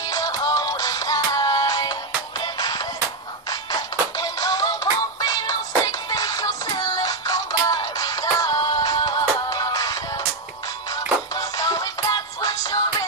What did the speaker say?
To hold at night. And no, I won't be no stick figure silicone Barbie doll. So if that's what you're